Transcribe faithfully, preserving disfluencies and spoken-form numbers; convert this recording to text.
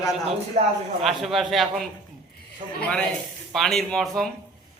আশেপাশে এখন মানে পানির মৌসুম।